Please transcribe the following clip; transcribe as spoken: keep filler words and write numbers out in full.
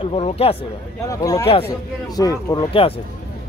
Por lo que hace, por lo que hace. Sí, por lo que hace.